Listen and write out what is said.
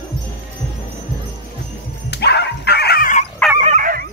(no speech)